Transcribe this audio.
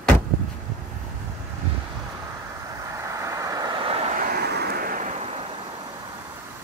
(no speech)